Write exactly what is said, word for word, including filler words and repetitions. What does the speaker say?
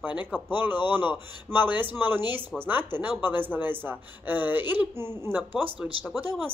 Pa je neka pol, ono, malo jesmo, malo nismo, znate, neobavezna veza. E, ili na poslu ili šta god da je ova.